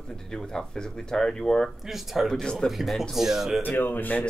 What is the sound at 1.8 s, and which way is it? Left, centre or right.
Speech, centre.